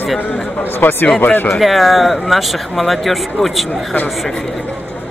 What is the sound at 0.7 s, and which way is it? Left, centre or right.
Speech, left.